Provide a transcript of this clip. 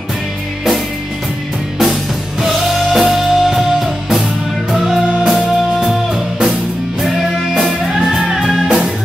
(no speech)